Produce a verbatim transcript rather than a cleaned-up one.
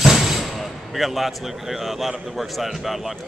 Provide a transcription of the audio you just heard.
Uh, we got a lot to look, a lot of that we're excited about, a lot.